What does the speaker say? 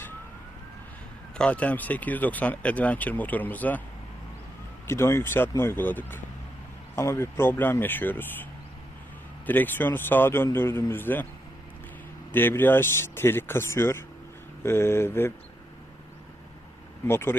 KTM 890 Adventure motorumuza gidon yükseltme uyguladık. Ama bir problem yaşıyoruz. Direksiyonu sağa döndürdüğümüzde debriyaj teli kasıyor ve motoru